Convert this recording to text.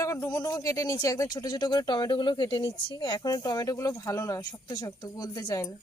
এখন ডুমো ডুমো কেটে নিচ্ছি, একদম ছোটো ছোটো করে টমেটোগুলো কেটে নিচ্ছি। এখন টমেটোগুলো ভালো না, শক্ত শক্ত, গলতে চায় না।